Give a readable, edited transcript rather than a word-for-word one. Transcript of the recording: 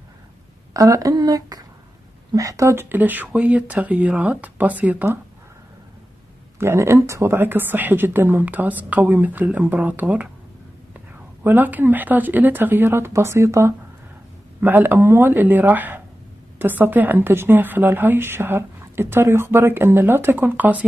أرى أنك محتاج إلى شوية تغييرات بسيطة. يعني أنت وضعك الصحي جدا ممتاز، قوي مثل الإمبراطور، ولكن محتاج إلى تغييرات بسيطة مع الأموال اللي راح تستطيع أن تجنيها خلال هاي الشهر. التارو يخبرك أن لا تكون قاسيا.